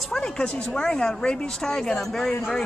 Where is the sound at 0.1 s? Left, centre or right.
Centre.